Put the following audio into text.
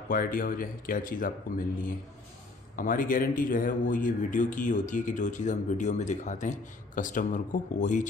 आपको आइडिया हो जाए क्या चीज़ आपको मिलनी है। हमारी गारंटी जो है वो ये वीडियो की ही होती है कि जो चीज़ हम वीडियो में दिखाते हैं कस्टमर को वही।